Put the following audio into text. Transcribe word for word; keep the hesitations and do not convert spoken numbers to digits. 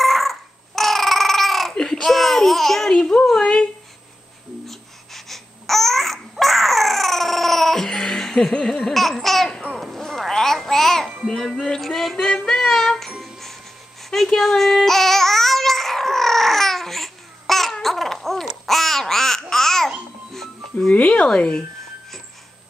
Chatty, chatty boy. Hey, Kellen. Really?